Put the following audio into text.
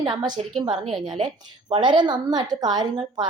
അമ്മ ശരിക്കും പറഞ്ഞു കഴിഞ്ഞാൽ വളരെ നന്നായിട്ട് കാര്യങ്ങൾ.